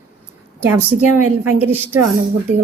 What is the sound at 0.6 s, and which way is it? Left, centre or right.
A woman's voice, centre.